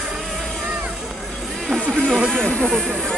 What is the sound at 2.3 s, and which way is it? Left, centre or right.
Snake, centre.